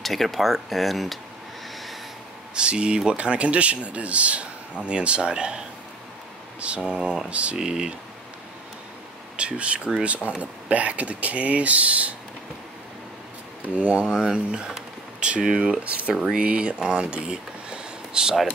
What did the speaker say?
Take it apart and see what kind of condition it is on the inside. So I see two screws on the back of the case. 1, 2, 3 on the side of